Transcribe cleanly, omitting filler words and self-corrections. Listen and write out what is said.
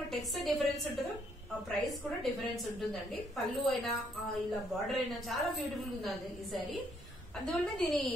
Texture difference ఉంటుందో ఆ price కూడా డిఫరెన్స్ ఉంటుందండి. పళ్ళు అయినా ఇలా బార్డర్ అయినా చాలా బ్యూటిఫుల్ ఉంది ఈ శారీ. అందువల్ల దీని